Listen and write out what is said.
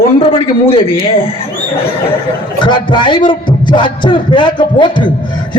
1:30 மணிக்கு மூதேவி டிரைவர் அச்சு பேக்க போட்டு.